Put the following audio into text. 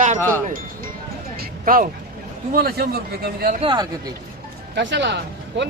अडचण नाही का हो? तुम्हाला 100 रुपये कमी द्यायला काय हरकत आहे? कशाला कोण?